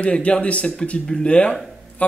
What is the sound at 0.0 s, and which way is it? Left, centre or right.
Speech, left.